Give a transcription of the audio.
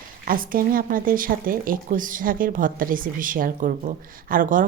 আজকে আমি আপনাদের সাথে এই কচু শাকের ভর্তা রেসিপি শেয়ার করব। আর গরম।